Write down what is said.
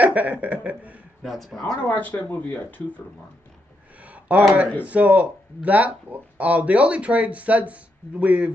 Not sponsored. I want to watch that movie, Two for One. All right, so that the only trade since we've